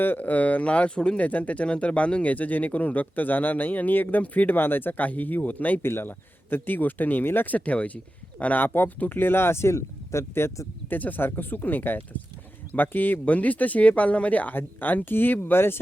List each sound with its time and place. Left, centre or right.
0.0 s speech: left
10.9 s speech: left